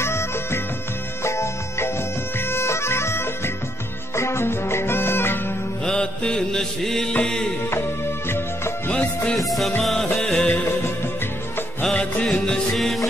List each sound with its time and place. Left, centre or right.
0.0 s music: left
2.5 s bagpipes: left
4.1 s music: left
5.9 s music: centre
8.3 s music: left
9.5 s music: centre
10.1 s music: centre
11.9 s music: centre
12.3 s music: centre